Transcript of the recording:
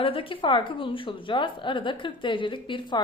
Aradaki farkı bulmuş olacağız. Arada 40 derecelik bir fark.